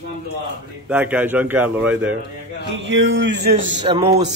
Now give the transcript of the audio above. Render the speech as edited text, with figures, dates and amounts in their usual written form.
That guy, Giancarlo, right there. He uses a more.